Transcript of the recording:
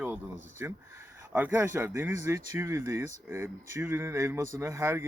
Olduğunuz için. Arkadaşlar, Denizli Çivril'deyiz. Çivril'in elmasını her